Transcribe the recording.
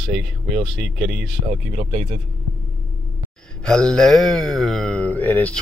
See, we'll see, kiddies. I'll keep it updated. Hello, it is.